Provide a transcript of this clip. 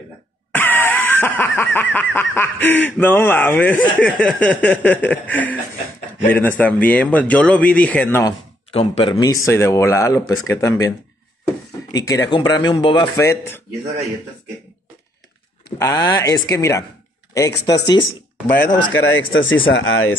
No mames. Miren, están bien. Pues yo lo vi, dije, no, con permiso, y de volada lo pesqué también. Y quería comprarme un Boba Fett. ¿Y esas galletas qué? Ah, es que mira, Éxtasis. Vayan a buscar a Éxtasis a